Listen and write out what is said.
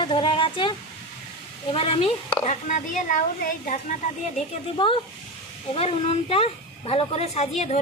ধরে গেছে। এবার আমি ঢাকনা দিয়ে লাউর এই ঢাকনাটা দিয়ে ঢেকে দেব। এবার উনুনটা ভালো করে সাজিয়ে ধরে।